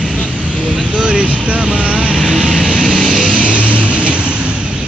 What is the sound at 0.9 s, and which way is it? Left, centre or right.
Vehicle, right.